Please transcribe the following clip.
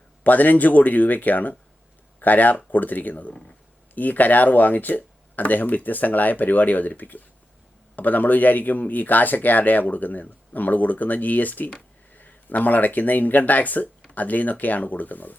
15 കോടി രൂപയ്ക്കാണ് കരാർ കൊടുത്തിരിക്കുന്നത്. ഈ കരാർ വാങ്ങിച്ച് അദ്ദേഹം വ്യത്യസ്തങ്ങളായ പരിപാടി അവതരിപ്പിക്കും. അപ്പോൾ നമ്മൾ വിചാരിക്കും ഈ കാശൊക്കെ ആരുടെയാണ് കൊടുക്കുന്നതെന്ന്. നമ്മൾ കൊടുക്കുന്ന GST, നമ്മളടയ്ക്കുന്ന ഇൻകം ടാക്സ്, അതിൽ നിന്നൊക്കെയാണ് കൊടുക്കുന്നത്.